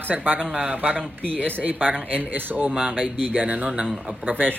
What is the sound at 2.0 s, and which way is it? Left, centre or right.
Speech, right.